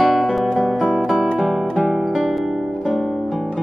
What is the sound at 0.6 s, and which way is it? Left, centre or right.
Music, centre.